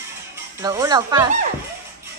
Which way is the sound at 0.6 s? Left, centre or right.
Centre.